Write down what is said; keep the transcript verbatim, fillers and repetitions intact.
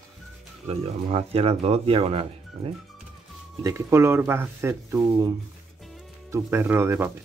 Lo llevamos hacia las dos diagonales, ¿vale? ¿De qué color vas a hacer tu, tu perro de papel?